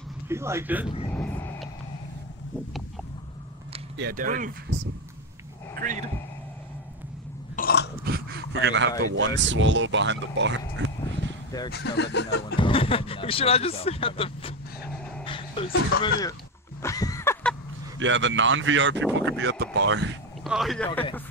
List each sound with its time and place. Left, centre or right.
0.3 s a man's voice: centre
1.1 s vehicle: centre
3.9 s speech: right
5.8 s speech: right
7.5 s burping: left
8.0 s a sound: right
9.1 s speech: right
11.7 s a sound: left
12.5 s speech: centre
16.8 s a sound: centre
17.9 s speech: right
20.4 s speech: centre